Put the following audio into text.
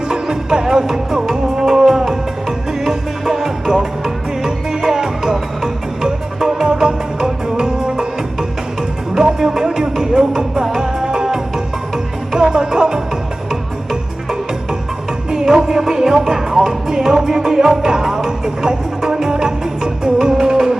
ฉันเป็นแมวสักตัว เลี้ยงไม่ยากหรอกเลี้ยงไม่ยากหรอกเธอนั้นตัวน่ารักก็ดู ร้องเมียวเมียวเดียวเดียวก็มา เข้ามาเข้ามา เมียวเมียวเมียวเหงาเมียวเมียวเมียวเหงาจะคอยทำตัวน่ารักให้เธอดู